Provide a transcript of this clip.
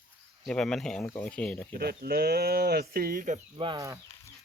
เดี๋ยวไปมันแห้งมันก็โอเคดอกคิดว่า เลิศเลอสีแบบว่า